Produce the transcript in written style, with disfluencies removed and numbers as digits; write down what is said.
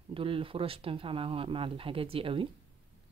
دول الفرش بتنفع مع الحاجات دي قوي.